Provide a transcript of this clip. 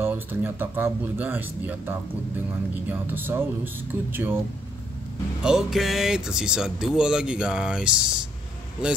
Ternyata kabur guys, dia takut dengan Giganotosaurus. Good job. Oke, tersisa dua lagi guys. Let's